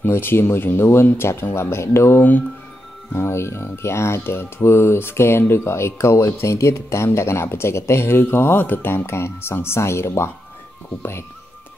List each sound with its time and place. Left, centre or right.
0.0 s speech: left